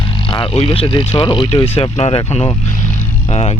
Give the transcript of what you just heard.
আর ওই পাশে যে চর ওইটা হইছে আপনার এখনো।